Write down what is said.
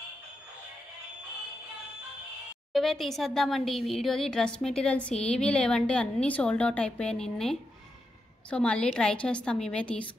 ఇవే తీసేద్దామండి ఈ వీడియోది. Dress materials ఏవీ లేవండి, అన్నీ సోల్డ్ అవుట్ అయిపోయాయి నిన్నే. సో మళ్ళీ ట్రై చేస్తాం ఇవే.